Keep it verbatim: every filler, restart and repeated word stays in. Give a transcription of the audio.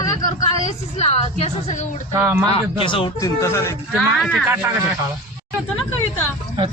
करू काय एसीच लावा, केस सगळं उडतं. हा, मागे. केस उठतील तसं नाही. ते मा- ते का टाकायचं काळा? होतं ना कविता.